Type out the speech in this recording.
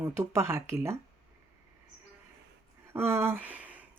ತುಪ್ಪ ಹಾಕಿಲ್ಲ.